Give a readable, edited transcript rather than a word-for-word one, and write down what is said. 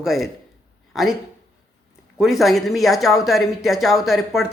आहेत. आणि कोणी सांगितलं मी याच्या अवतार आहे, मी त्याच्या अवतार आहे, पडतात.